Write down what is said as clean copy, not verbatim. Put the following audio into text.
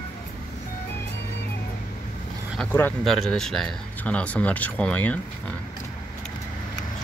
Akkuratniy darajada ishlaydi. Hech qanaqa simlar chiqib qolmagan. Mana.